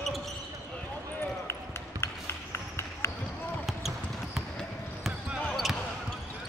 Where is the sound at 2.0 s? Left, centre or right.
Left.